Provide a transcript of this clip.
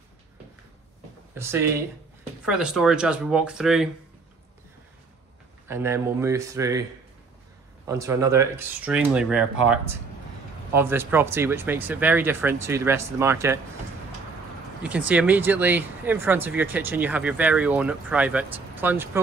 You'll see further storage as we walk through, and then we'll move through onto another extremely rare part of this property, which makes it very different to the rest of the market. You can see immediately in front of your kitchen, you have your very own private plunge pool.